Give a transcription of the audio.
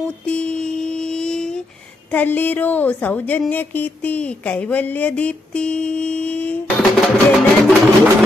తల్లిరో సౌజన్య కీర్తి Kaivalya Deepti జననీ.